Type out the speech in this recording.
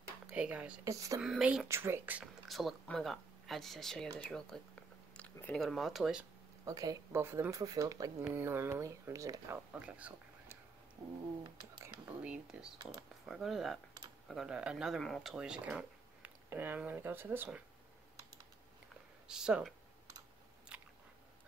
Hey guys, it's the Matrix. So look, oh my god, I just have to show you this real quick. I'm finna go to Mall Toys. Okay, both of them fulfilled, like normally. I'm just gonna out. Okay, so, ooh, I can't believe this. Hold up, before I go to that, I go to another Mall Toys account, and then I'm gonna go to this one. So,